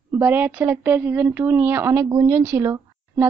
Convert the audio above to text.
বড়ে আচ্ছা লাগতা হ্যায় সিজন 2 নিয়ে অনেক গুঞ্জন ছিল।